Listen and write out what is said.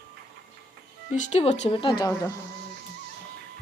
বৃষ্টি পড়ছে বেটা, যাও যাও।